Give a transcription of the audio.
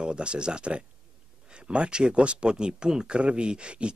Da se zatre. Mač je Gospodnji pun krvi i